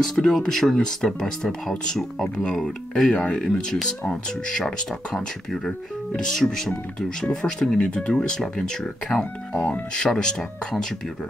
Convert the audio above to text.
This video will be showing you step by step how to upload AI images onto Shutterstock Contributor. It is super simple to do. So the first thing you need to do is log into your account on Shutterstock Contributor.